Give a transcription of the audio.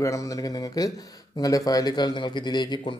വേണമെന്നുണ്ടെങ്കിൽ നിങ്ങൾക്ക് നിങ്ങളുടെ ഫയലുകൾ നിങ്ങൾക്ക് ഇതിലേക്ക്.